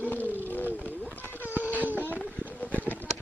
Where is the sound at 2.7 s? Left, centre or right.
Right.